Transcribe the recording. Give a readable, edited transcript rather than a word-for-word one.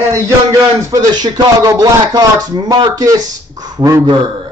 And the Young Guns for the Chicago Blackhawks, Marcus Kruger.